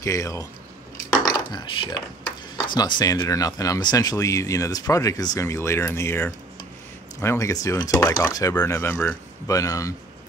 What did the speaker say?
Scale. Ah, shit. It's not sanded or nothing. I'm essentially, you know, this project is going to be later in the year. I don't think it's due until like October or November, but.